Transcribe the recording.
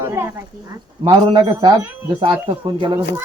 मारू नका चाप, जसं आत्ता फोन केला तसं.